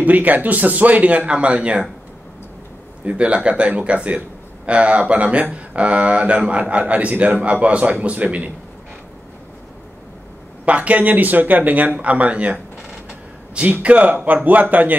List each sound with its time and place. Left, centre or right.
0.0 s speech: right
3.1 s speech: right
10.6 s speech: right
13.6 s speech: right